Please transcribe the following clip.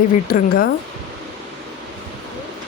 விட்டுருங்க.